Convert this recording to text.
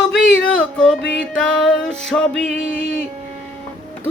কবির কবিতা সবই।